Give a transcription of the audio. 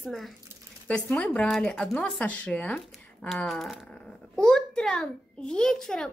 То есть мы брали одно саше. Утром, вечером.